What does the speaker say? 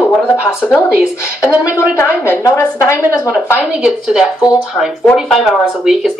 What are the possibilities? And then we go to diamond. Notice diamond is when it finally gets to that full time, 45 hours a week is